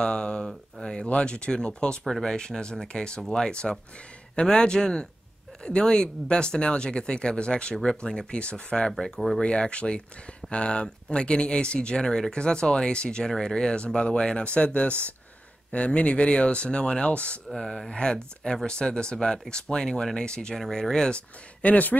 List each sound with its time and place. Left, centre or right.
0.0 s speech: left
1.0 s speech: left
12.0 s speech: centre
17.5 s speech: centre
21.5 s speech: left